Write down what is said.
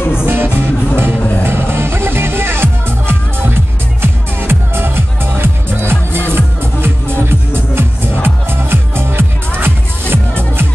(no speech)